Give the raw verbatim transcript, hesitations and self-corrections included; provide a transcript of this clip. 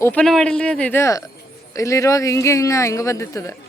Open ಮಾಡಿಲ್ರಿ ಅದು. ಇದು ಇಲ್ಲಿರುವಾಗ ಹಿಂಗೆ ಹಿಂಗೆ ಹಿಂಗೆ ಬಂದಿತ್ತದ.